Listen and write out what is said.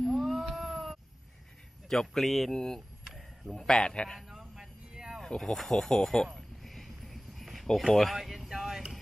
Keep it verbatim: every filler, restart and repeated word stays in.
จบกรีน หลุมแปดฮะ โอ้โห โอ้โห Enjoy.